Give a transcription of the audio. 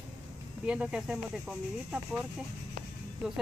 Viendo qué hacemos de comidita porque los